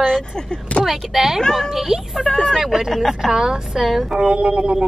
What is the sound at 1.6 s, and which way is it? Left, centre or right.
Speech, centre.